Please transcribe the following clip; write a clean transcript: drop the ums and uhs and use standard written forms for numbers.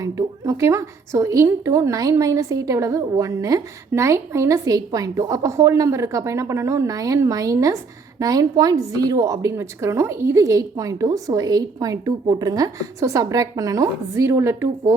2, ஓகேவா? So into 9 minus 8 எவ்வளவு? 1. 9 minus 8.2. அப்போ ஹோல் நம்பர் இருக்குது. அப்போ என்ன பண்ணணும்? 9 மைனஸ் 9.0 அப்படின்னு வச்சுக்கிறணும். இது 8.2. ஸோ 8.2 போட்டுருங்க. ஸோ சப்ராக்ட் பண்ணணும். 0வில் 2 போக.